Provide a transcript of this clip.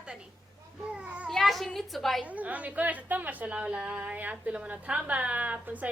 ही अशी निच बाई. आम्ही कळायचा तमाशा लावला. आज तुला म्हणा थांबा आपण.